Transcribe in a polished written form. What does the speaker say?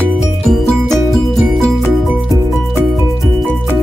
(no speech)